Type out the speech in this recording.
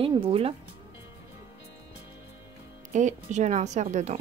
Une boule et je l'insère dedans.